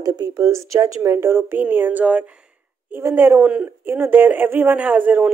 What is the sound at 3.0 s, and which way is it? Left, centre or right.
Speech, right.